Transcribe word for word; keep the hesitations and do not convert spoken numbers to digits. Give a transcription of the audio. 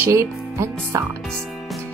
Shape and size.